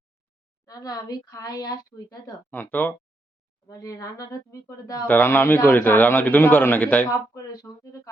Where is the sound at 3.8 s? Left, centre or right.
Left.